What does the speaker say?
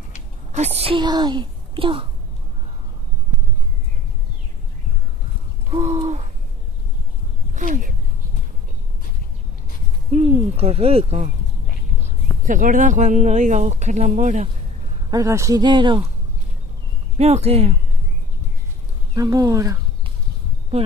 Así hay, mira. Oh. Ay. Qué rico. ¿Se acuerda cuando iba a buscar la mora al gallinero? Mira que la mora.